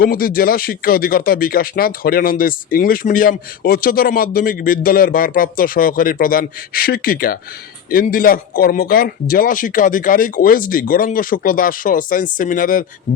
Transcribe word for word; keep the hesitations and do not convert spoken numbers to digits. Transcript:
গোমতী জেলা শিক্ষা অধিকর্তা বিকাশ নাথ, হরিয়ানন্দ ইংলিশ মিডিয়াম উচ্চতর মাধ্যমিক বিদ্যালয়ের ভারপ্রাপ্ত সহকারী প্রধান শিক্ষিকা ইন্দিলা কর্মকার, জেলা শিক্ষা আধিকারিক ওএসডি গৌরাঙ্গ শুক্ল দাস সহ সায়েন্স সেমিনারের।